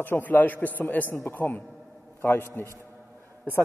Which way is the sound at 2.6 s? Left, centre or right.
Left.